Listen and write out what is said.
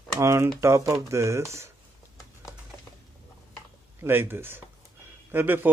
On top of this, like this. There will be four.